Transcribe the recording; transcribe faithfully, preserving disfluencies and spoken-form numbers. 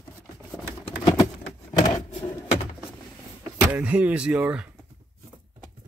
And here is your